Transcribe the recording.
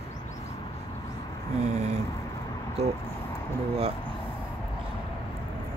これは。